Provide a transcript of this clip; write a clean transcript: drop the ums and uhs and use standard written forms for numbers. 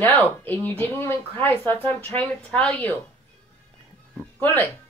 No, and you didn't even cry, so that's what I'm trying to tell you. Corre.